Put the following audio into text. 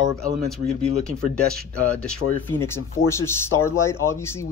Of Elements, we're going to be looking for Destroyer, Phoenix, Enforcer, Starlight. Obviously,